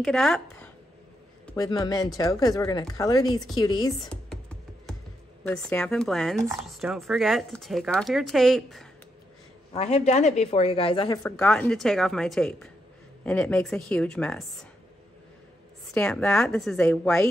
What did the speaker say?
It up with Memento because we're gonna color these cuties with Stampin' Blends. Just don't forget to take off your tape. I have done it before, you guys. I have forgotten to take off my tape and it makes a huge mess. Stamp that. This is a white.